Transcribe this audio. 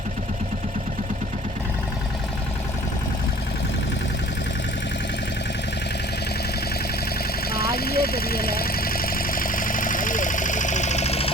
காலியே தெரியலை.